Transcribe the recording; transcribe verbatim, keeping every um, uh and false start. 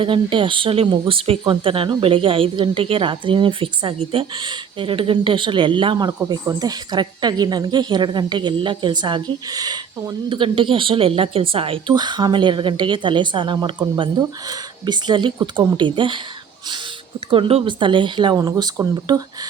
ಗಂಟೆ ಅಷ್ಟರಲ್ಲಿ ಮುಗಿಸ್ಬೇಕು ಅಂತ ನಾನು ಬೆಳಗ್ಗೆ ಐದು ಗಂಟೆಗೆ ರಾತ್ರಿಯೇ ಫಿಕ್ಸ್ ಆಗಿದ್ದೆ. ಎರಡು ಗಂಟೆ ಅಷ್ಟರಲ್ಲಿ ಎಲ್ಲ ಮಾಡ್ಕೋಬೇಕು ಅಂತ. ಕರೆಕ್ಟಾಗಿ ನನಗೆ ಎರಡು ಗಂಟೆಗೆ ಎಲ್ಲ ಕೆಲಸ ಆಗಿ ಒಂದು ಗಂಟೆಗೆ ಅಷ್ಟರಲ್ಲಿ ಎಲ್ಲ ಕೆಲಸ ಆಯಿತು. ಆಮೇಲೆ ಎರಡು ಗಂಟೆಗೆ ತಲೆ ಸ್ನಾನ ಮಾಡ್ಕೊಂಡು ಬಂದು ಬಿಸಿಲಲ್ಲಿ ಕುತ್ಕೊಂಬಿಟ್ಟಿದ್ದೆ. ಕುತ್ಕೊಂಡು ತಲೆ ಎಲ್ಲ ಒಣಗಿಸ್ಕೊಂಡ್ಬಿಟ್ಟು.